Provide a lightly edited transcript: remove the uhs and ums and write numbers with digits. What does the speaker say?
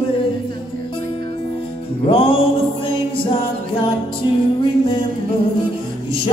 You're all the things I've got to remember. You